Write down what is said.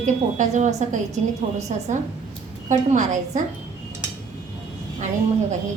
इथे पोटाजवळ असं कैचीने थोडंसं असं कट मारायचा आणि मग हे बघा, हे.